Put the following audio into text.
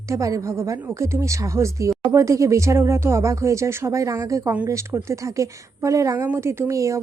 পারে ভগবান, ওকে তুমি সাহস দিও। অপরদিকে বিচারকরা তো অবাক হয়ে যায়, সবাই রাঙাকে কংগ্রেস করতে থাকে, বলে রাঙামতি তুমি এই